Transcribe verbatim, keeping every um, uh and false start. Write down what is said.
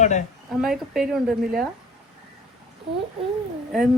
അമ്മായിക്ക് പേര് കൊണ്ടുവന്നില്ല.